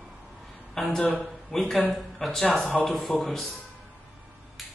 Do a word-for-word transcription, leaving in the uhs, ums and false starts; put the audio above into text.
And, uh, we can adjust how to focus.